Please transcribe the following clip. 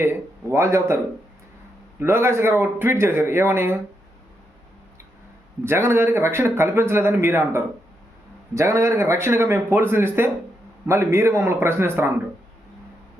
వాళ్ళు చెబుతారు. లోకేష్ గారు ఒక ట్వీట్ చేశారు, ఏమని? జగన్ గారికి రక్షణ కల్పించలేదని మీరే అంటారు. జగన్ గారికి రక్షణగా మేము పోలీసులు ఇస్తే మళ్ళీ మీరే మమ్మల్ని ప్రశ్నిస్తారు అంటారు.